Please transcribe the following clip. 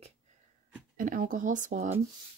An alcohol swab.